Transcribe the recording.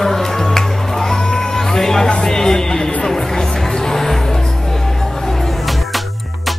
Terima kasih.